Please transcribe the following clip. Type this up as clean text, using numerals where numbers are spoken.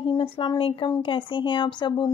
अस्सलाम वालेकुम, कैसे हैं आप सब?